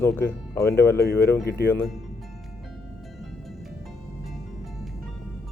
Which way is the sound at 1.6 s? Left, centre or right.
Centre.